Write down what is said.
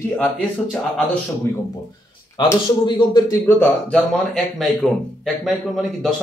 আর S হচ্ছে আদর্শ ভূমিকম্প। আদর্শ ভূমিকম্পের তীব্রতা যার মান 1 মাইক্রন, 1 মাইক্রন মানে কি 10।